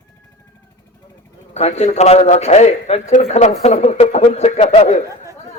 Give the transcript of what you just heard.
ಕಂಚಿನ ಕಲಾವಿದ. ಏಯ್, ಕಂಚಿನ ಕಲಾವಿದ, ಕೊಂಚ ಕಲಾವಿದ.